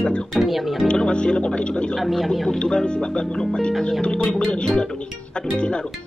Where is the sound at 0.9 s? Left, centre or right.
Left.